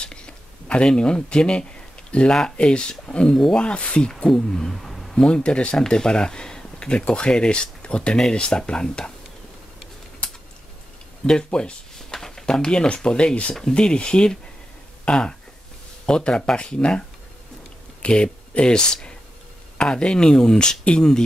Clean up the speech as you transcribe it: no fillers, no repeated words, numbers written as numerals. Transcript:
Adenium tiene la Swathicum, muy interesante para recoger o tener esta planta. Después, también os podéis dirigir a otra página que es Adeniums.